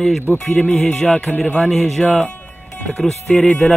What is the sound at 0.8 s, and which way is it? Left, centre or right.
Music, centre.